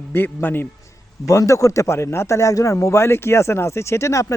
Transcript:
মানে বন্ধ করতে পারেন না, তাহলে একজনের মোবাইলে কী আছে না আছে সেটা না আপনার।